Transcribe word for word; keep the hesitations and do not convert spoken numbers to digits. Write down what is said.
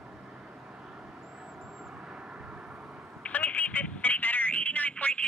Let me see if this is any better. eighty-nine forty-two.